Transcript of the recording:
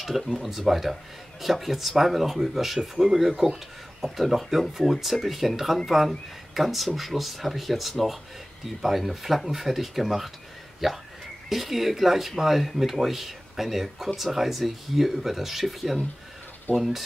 Strippen und so weiter. Ich habe jetzt zweimal noch über das Schiff rüber geguckt, ob da noch irgendwo Zippelchen dran waren. Ganz zum Schluss habe ich jetzt noch die beiden Flaggen fertig gemacht. Ja, ich gehe gleich mal mit euch eine kurze Reise hier über das Schiffchen und